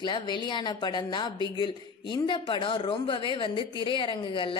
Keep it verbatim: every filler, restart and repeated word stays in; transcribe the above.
வெளியான படம் தான் பிகில். இந்த படம் ரொம்பவே வந்து திரையரங்குகள்ல.